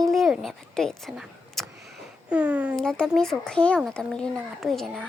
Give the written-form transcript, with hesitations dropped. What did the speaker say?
လေးတွေနဲ့ပဲတွေ့ချင်တာ။လက်သမီးဆိုခင်းအောင်လက်သမီးလေးနဲ့ငါတွေ့ချင်တာ။